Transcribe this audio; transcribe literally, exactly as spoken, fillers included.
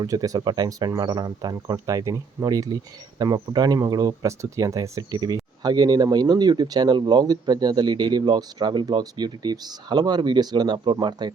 ಜೊತೆ ಸ್ವಲ್ಪ time spend ಮಾಡೋಣ ಅಂತ ಅಂದ್ಕೊಳ್ತಾ ಇದ್ದೀನಿ. ನೋಡಿ, ಇಲ್ಲಿ ನಮ್ಮ ಪುಟಾಣಿ ಮಗಳು ಪ್ರಸ್ತುತಿ ಅಂತ ಹೆಸರಿಟ್ಟಿದ್ದೀವಿ. ಹಾಗೆಯೇ ನಮ್ಮ ಇನ್ನೊಂದು YouTube channel vlog with ಪ್ರಜ್ಞಾದಲ್ಲಿ daily vlogs, travel vlogs, beauty tips, ಹಲವಾರು ವೀಡಿಯೋಸ್ಗಳನ್ನು ಅಪ್ಲೋಡ್ ಮಾಡ್ತಾ.